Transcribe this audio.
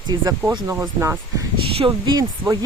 За кожного з нас, що Він своє.